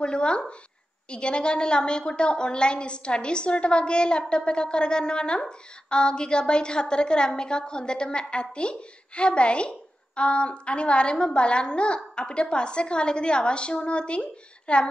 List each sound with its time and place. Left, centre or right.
0.0 s a woman's voice: centre